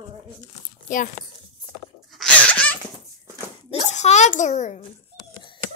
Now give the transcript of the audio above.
Yeah. The toddler room.